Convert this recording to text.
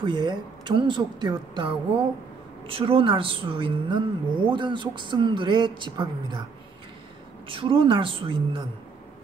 F에 종속되었다고 추론할 수 있는 모든 속성들의 집합입니다. 추론할 수 있는.